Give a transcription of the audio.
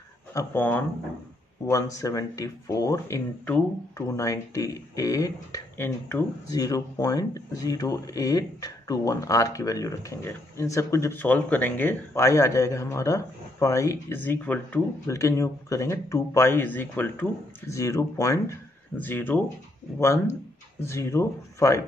Upon 174 into 298 into 0.0821 are की value रखेंगे। इन सबको जब सॉल्व करेंगे पाई आ जाएगा हमारा, pi is equal to, बल्कि न्यू करेंगे 2 pi is equal to 0.0105।